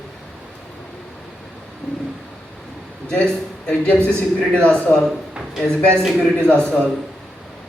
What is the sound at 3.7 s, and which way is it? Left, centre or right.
Speech, centre.